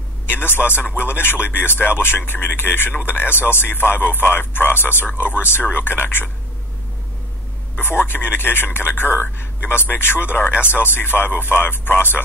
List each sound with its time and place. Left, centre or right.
0.3 s speech: left
7.7 s speech: left